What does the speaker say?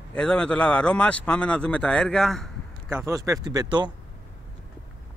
Εδώ με το λαβαρό μας πάμε να δούμε τα έργα καθώς πέφτει μπετό.